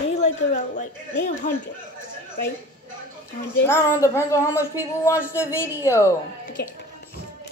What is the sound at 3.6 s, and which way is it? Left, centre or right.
Speech, centre.